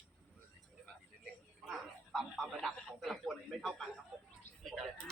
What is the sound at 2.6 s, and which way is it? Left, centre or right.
A man's voice, centre.